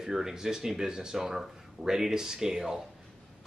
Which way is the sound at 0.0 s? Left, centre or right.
Centre.